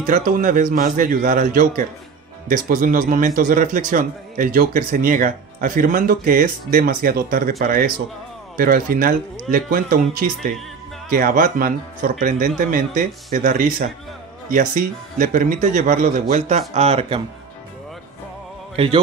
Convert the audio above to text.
Trata una vez más de ayudar al Joker. Después de unos momentos de reflexión, el Joker se niega, afirmando que es demasiado tarde para eso, pero al final le cuenta un chiste que a Batman, sorprendentemente, le da risa, y así le permite llevarlo de vuelta a Arkham. El